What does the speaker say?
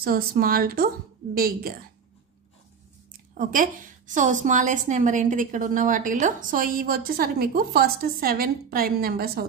So small to big. Okay, so smallest number ఏంటిది ఇక్కడ ఉన్న వాటిలో? సో ఇవి వచ్చేసరికి మీకు first 7 prime numbers.